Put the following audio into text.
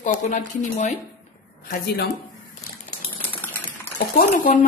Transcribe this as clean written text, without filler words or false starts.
ককনাটখিনি মই ভাজি ল'ম অকণ অকণমান।